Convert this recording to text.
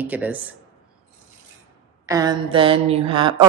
It is. And then you have,